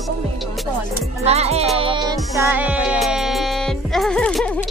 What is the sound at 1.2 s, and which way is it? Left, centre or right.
Speech, centre.